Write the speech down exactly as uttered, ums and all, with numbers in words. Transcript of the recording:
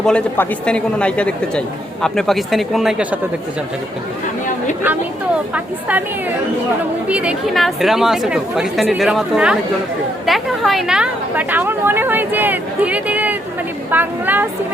বলে যে পাকিস্তানি কোনো নায়িকা দেখতে চাই, আপনি পাকিস্তানি কোন নায়িকার সাথে দেখতে চান শাকিব খানকে? আমি তো পাকিস্তানি কোনো মুভি দেখি না, সিরিজ দেখি না, ড্রামা আছে তো, পাকিস্তানি কোনো কিছুই দেখি না। ড্রামা তো অনেক জনপ্রিয়। দেখা হয় না, বাট আমার মনে হয় যে ধীরে ধীরে মানে বাংলা।